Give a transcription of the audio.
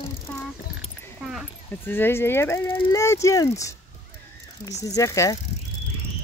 Het is deze, jij bent een legend. Ik ze zeggen.